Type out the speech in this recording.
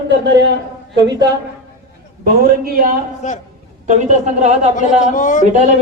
करणाऱ्या कविता बहुरंगी या कविता संग्रहात आपल्याला भेटायला.